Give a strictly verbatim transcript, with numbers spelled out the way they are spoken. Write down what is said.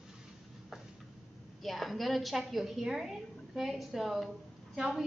Yeah, I'm gonna check your hearing. Okay, so tell me.